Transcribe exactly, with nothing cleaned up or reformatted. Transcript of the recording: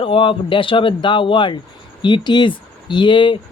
Of dash হবে the world. It is a.